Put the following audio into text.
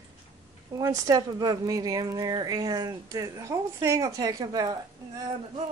One step above medium there, and the whole thing will take about a little